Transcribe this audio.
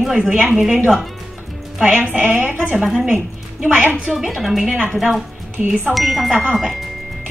Người dưới em mới lên được và em sẽ phát triển bản thân mình. Nhưng mà em chưa biết được là mình nên làm từ đâu. Thì sau khi tham gia khóa học ấy.